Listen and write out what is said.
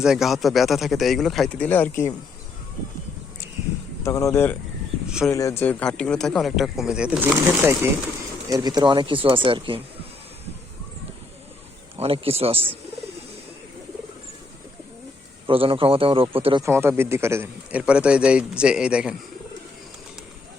যায়, গা হাত পা ব্যথা থাকে, তো এইগুলো খাইতে দিলে আর কি তখন ওদের শরীরের যে ঘাটতিগুলো থাকে অনেকটা কমে যায়। তো জিঙ্কভেটটাই কি, এর ভিতরে অনেক কিছু আছে আর কি, অনেক কিছু আছে। প্রজনন ক্ষমতা এবং রোগ প্রতিরোধ ক্ষমতা বৃদ্ধি করে। এরপরে তো এই যে এই দেখেন।